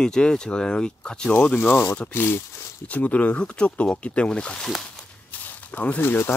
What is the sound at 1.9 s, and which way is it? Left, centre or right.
Speech, left.